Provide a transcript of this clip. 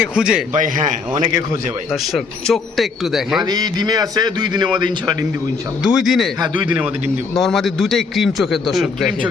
খুঁজে। ভাই হ্যাঁ, অনেকে খোঁজে ভাই। দর্শক, চোখটা একটু দেখেন। মাদি ডিমে আছে, 2 দিনের মধ্যে ইনশাল্লাহ ডিম দিব ইনশাল্লাহ। 2 দিনে? হ্যাঁ, 2 দিনের মধ্যে ডিম দিব। নর্মালি দুইটাই ক্রিম চোখের দর্শক ক্রিম। দেখেন।